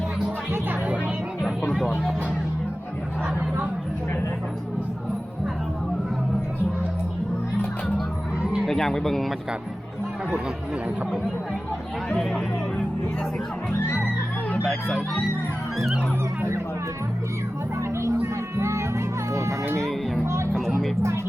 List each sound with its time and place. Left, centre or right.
0.5 s music: right
1.7 s music: centre
8.6 s speech: centre
17.7 s music: right
20.5 s music: centre